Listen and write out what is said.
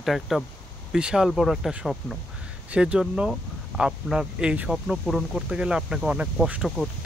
এটা একটা বিশাল বড় একটা স্বপ্ন। সেজন্য আপনার এই স্বপ্ন পূরণ করতে গেলে আপনাকে অনেক কষ্ট করতে।